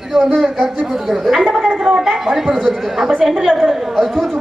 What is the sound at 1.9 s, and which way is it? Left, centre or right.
Speech, centre.